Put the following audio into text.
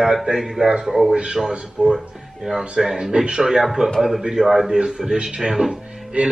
Thank you guys for always showing support. You know what I'm saying? Make sure y'all put other video ideas for this channel in.